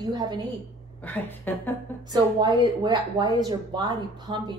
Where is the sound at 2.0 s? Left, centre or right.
Centre.